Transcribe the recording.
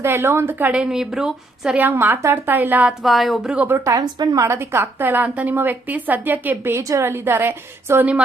ಎಲ್ಲೋ ಒಂದು ಕಡೆ ನೀವಿಬ್ರು ಸರಿಯಾಗಿ ಮಾತಾಡ್ತಾ ಇಲ್ಲ ಅಥವಾ ಒಬ್ರಿಗೊಬ್ರು ಟೈಮ್ ಸ್ಪೆಂಡ್ ಮಾಡೋದಿಕ್ ಆಗ್ತಾ ಇಲ್ಲ ಅಂತ ನಿಮ್ಮ ವ್ಯಕ್ತಿ ಸದ್ಯಕ್ಕೆ ಬೇಜಾರಲ್ಲಿದ್ದಾರೆ. ಸೊ ನಿಮ್ಮ